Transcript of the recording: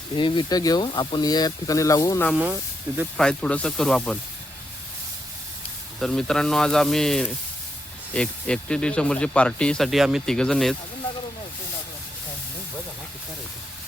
हे विटं घेऊ आपण, या ठिकाणी लावू ना, मग तिथे फ्राय थोडंसं करू आपण. तर मित्रांनो, आज आम्ही 31 डिसेंबरची पार्टीसाठी आम्ही तिघंजण आहेत.